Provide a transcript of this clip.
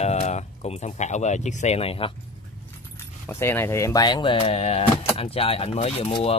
Cùng tham khảo về chiếc xe này ha. Con xe này thì em bán về anh trai ảnh mới vừa mua.